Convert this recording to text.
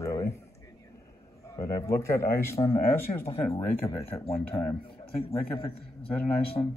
Really. But I've looked at Iceland. I actually was looking at Reykjavik at one time. I think Reykjavik, is that in Iceland?